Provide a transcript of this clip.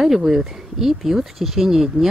Заваривают и пьют в течение дня.